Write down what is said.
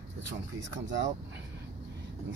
The trunk piece comes out. You